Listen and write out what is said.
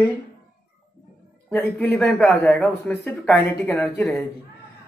या इक्विलिब्रियम पे आ जाएगा, उसमें सिर्फ काइनेटिक एनर्जी रहेगी।